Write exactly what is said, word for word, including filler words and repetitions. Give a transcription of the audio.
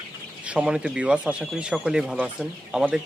সম্মানিত ভিউয়ার্স, আশা করি সকলেই ভালো আছেন। আমাদের।